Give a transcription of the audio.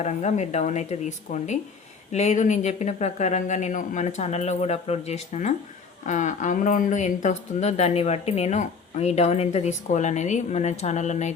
మీరు డౌన్ అయితే తీసుకోండి. లేదు నేను చెప్పిన ప్రకారంగా నేను మన ఛానల్లో కూడా అప్లోడ్ చేసినాను. ఆమ్ రౌండ్ ఎంత వస్తుందో దాన్ని బట్టి నేను ఈ డౌన్ ఎంత తీసుకోవాలనేది మన ఛానల్లో.